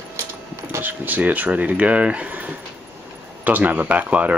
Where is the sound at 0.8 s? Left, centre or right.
Right.